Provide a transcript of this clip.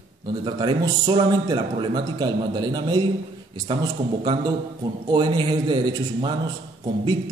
Donde trataremos solamente la problemática del Magdalena Medio. Estamos convocando con ONGs de derechos humanos, con víctimas.